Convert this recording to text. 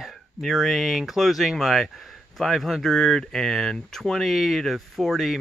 Nearing closing my 520 to 40